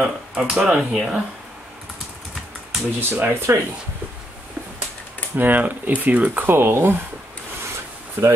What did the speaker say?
I've got on here Leisure Suit Larry 3. Now, if you recall, for those